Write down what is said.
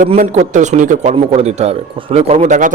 Development করতে হবে শনিকে কর্ম করে দিতে হবে। শনি কর্ম দেখাতে।